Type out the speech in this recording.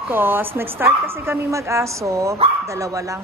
Because nag-start kasi kami mag-aso, dalawa lang.